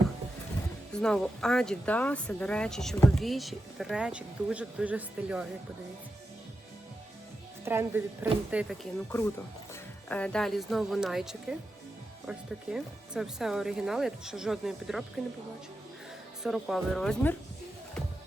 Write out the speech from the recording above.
Знову Adidas, до речі, чоловічі, до речі, дуже-дуже стильові, подивіться. Трендові принти такі, ну круто. Далі знову найчики. Ось такі. Це все оригінал, я тут ще жодної підробки не побачила. 40 розмір.